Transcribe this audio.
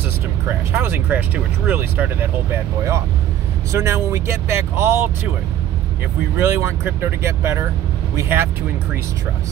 System crash, housing crash too, which really started that whole bad boy off. So now when we get back all to it, if we really want crypto to get better, we have to increase trust.